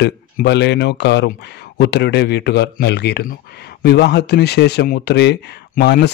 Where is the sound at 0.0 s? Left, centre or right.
Left.